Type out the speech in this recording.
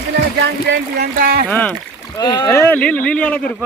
ఏ నీళ్ళు నీళ్ళు ఎలా.